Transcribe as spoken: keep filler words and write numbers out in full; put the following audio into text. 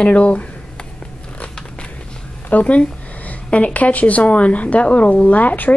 And it'll open, and it catches on that little latch right.